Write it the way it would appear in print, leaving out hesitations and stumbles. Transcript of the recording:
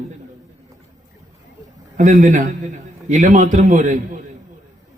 അതെന്തിനാ? ഇല മാത്രം പോരെ?